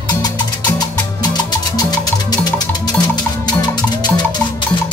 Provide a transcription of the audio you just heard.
(no speech)